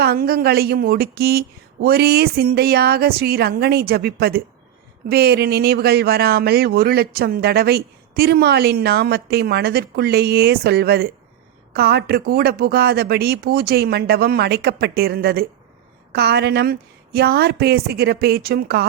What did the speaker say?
அங்கங்களையும் ஒடுக்கி ஒரே சிந்தையாக ஸ்ரீரங்கனை ஜபிப்பது. வேறு நினைவுகள் வராமல் 1,00,000 தடவை திருமாலின் நாமத்தை மனதிற்குள்ளேயே சொல்வது. காற்று கூட புகாதபடி பூஜை மண்டபம் அடைக்கப்பட்டிருந்தது. காரணம், யார் பேசுகிற பேச்சும்.